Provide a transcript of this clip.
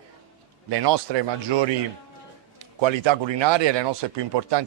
Le nostre maggiori qualità culinarie, le nostre più importanti.